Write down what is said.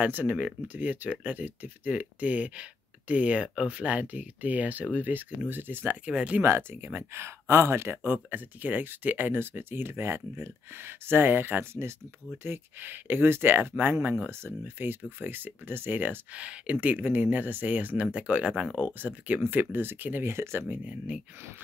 Grænserne mellem det virtuelle og det er offline, det er så udvisket nu, så det snart kan være lige meget, tænker man. Åh, hold da op, altså de kan da ikke studere noget som helst i hele verden, vel? Så er grænsen næsten brudt, ikke? Jeg kan huske, det er mange, mange år siden med Facebook for eksempel, der sagde det også en del veninder, der sagde sådan, at der går ikke ret mange år, så gennem 5 led, så kender vi alle sammen hinanden, ikke?